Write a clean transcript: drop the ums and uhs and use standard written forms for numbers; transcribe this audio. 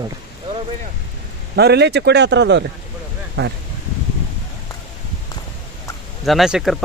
ನಾವು ಇಲ್ಲೇ ಚಿಕ್ಕೋಡಿ ಹತ್ರ ಅದಾವ ರೀ. ಹಾಂ ರೀ. ಜನ ಸಿಕ್ಕರ್.